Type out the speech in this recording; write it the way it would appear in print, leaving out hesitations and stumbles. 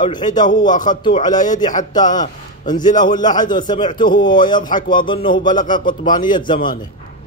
ألحده وأخذته على يدي حتى أنزله اللحد، وسمعته وهو يضحك وأظنه بلغ قطبانية زمانه.